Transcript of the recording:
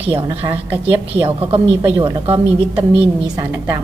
ขียวนะคะ กระเจี๊ยบเขียวเขาก็มีประโยชน์แล้วก็มีวิตามินมีสารต่างๆ